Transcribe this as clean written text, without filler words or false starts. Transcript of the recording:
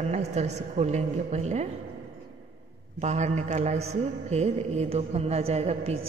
इस तरह से खोलेंगे, पहले बाहर निकाला इसे, फिर ये दो फंदा जाएगा पीछे।